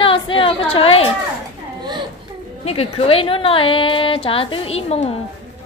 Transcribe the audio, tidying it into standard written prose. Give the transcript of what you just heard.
Nó xưa có chơi. Nè cứ cưới nó nói chả tứ ý mong.